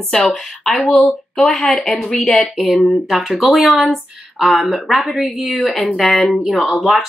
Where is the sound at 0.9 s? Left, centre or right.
Centre.